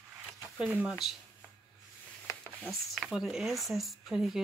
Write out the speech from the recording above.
Pretty much that's what it is. It's pretty good.